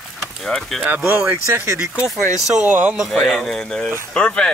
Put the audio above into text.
Ja, oké. Ja, bro, ik zeg je, die koffer is zo onhandig voor jou. Nee. Perfect.